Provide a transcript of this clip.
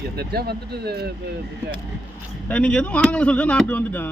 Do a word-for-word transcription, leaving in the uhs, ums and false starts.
எதாச்சும் வந்துட்டு. நீங்கள் எதுவும் வாங்கல சொல்லிட்டு நான் அப்படி வந்துட்டேன்.